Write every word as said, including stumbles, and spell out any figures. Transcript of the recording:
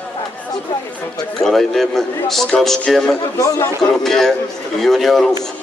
Kolejnym skoczkiem w grupie juniorów.